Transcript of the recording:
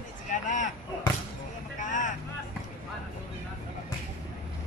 Sige na. Sige, maka.